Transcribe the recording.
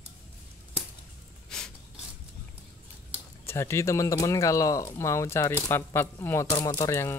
Jadi teman-teman kalau mau cari part-part motor-motor yang